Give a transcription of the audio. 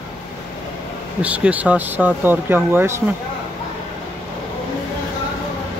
इसके साथ साथ और क्या हुआ है इसमें?